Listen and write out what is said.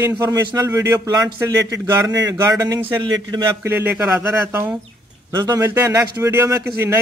Informational video plant से related, gardening से related मैं आपके लिए लेकर आता रहता हूँ। दोस्तों मिलते हैं नेक्स्ट वीडियो में किसी नई।